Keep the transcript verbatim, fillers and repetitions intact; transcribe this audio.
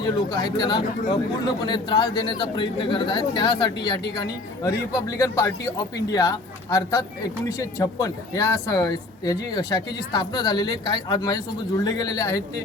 जे लोक आहेत त्यांना अ, पूर्णपणे त्रास देण्याचा प्रयत्न करत आहेत. त्यासाठी या ठिकाणी Republican party of India अर्थात एकोणीसशे छप्पन या स याची शाखेची स्थापना झालेली आहे. काय आज माझ्यासोबत जोडले गेलेले आहेत ते.